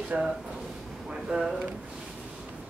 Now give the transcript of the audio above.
The whatever.